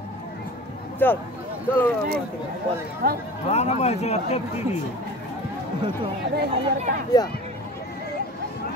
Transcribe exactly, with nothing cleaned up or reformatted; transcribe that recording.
चल चलो। हाँ ना भाई। या।